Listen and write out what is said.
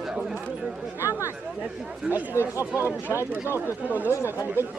Hast du den Kraftfahrer Bescheid gesagt, dass du noch neu, dann kann ich.